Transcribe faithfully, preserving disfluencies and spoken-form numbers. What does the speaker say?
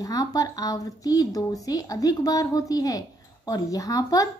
यहाँ पर आवृत्ति दो से अधिक बार होती है और यहाँ पर।